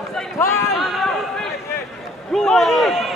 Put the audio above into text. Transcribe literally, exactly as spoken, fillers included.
Time! Go on!